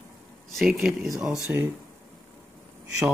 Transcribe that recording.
Serket is also